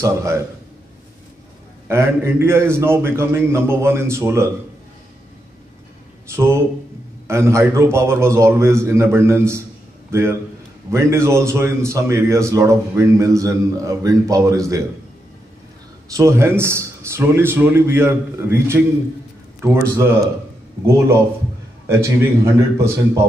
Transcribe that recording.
Are higher. And India is now becoming number one in solar. So, and hydropower was always in abundance there. Wind is also in some areas, a lot of windmills and wind power is there. So hence, slowly, slowly we are reaching towards the goal of achieving 100% power.